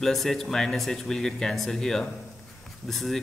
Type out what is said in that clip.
Plus h minus h will get cancelled here. This is.